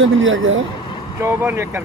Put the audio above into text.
जमीन लिया गया है? 54 एकड़।